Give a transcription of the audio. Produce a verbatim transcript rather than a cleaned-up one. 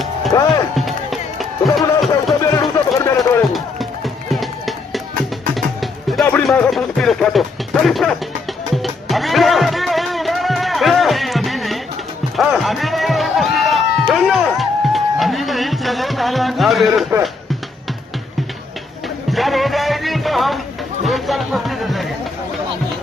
उसे बुला, उसे उसे मेरे उसे पकड़ मेरे वाले को। सीधा अपनी माँ का दूध पी रखा तो चल इस पर। अभी नहीं, अभी नहीं, हाँ अभी नहीं, अभी नहीं, हाँ मेरे पर। जब हो जाएगी तो हम एक साल कुश्ती दे देंगे।